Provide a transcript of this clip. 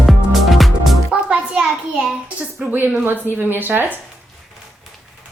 Popatrz, jak je. Jeszcze spróbujemy mocniej wymieszać.